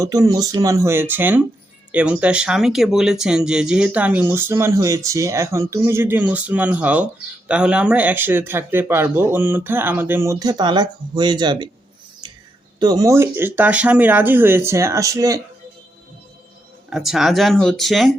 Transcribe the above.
নতুন মুসলমান হয়েছেন এবং তার স্বামীকে বলেছেন যে যেহেতু আমি মুসলমান হয়েছি, এখন তুমি যদি মুসলমান হও তাহলে আমরা একসাথে থাকতে পারবো, অন্যথায় আমাদের মধ্যে তালাক হয়ে যাবে। তো তার স্বামী রাজি হয়েছে। আসলে আচ্ছা, আজান হচ্ছে।